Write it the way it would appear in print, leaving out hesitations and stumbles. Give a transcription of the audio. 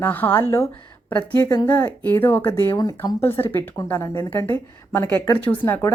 నా హాల్లో ప్రత్యేకంగా ఏదో ఒక దేవుణ్ణి కంపల్సరీ పెట్టుకుంటానండి. ఎందుకంటే మనకి ఎక్కడ చూసినా కూడా.